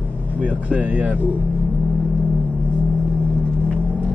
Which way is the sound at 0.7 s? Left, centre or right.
Right.